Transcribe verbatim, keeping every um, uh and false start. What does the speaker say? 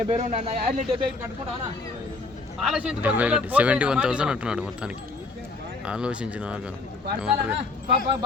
డెబ్బై రెండు అన్న, యాభై డెబ్బై ఒకటి కట్టుకుంటావా? ఆలోచించుకో. డెబ్బై ఒకటి, seventy one thousand అంటున్నాడు మొత్తానికి. ఆలోచించిన ఏమంటారు?